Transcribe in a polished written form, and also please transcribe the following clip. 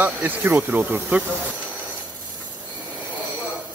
Eski rotili oturttuk.